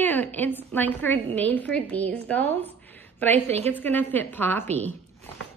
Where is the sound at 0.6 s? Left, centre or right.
Centre.